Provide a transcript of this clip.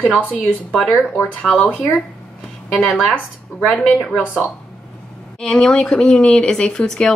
You can also use butter or tallow here. And then last, Redmond real salt. And the only equipment you need is a food scale.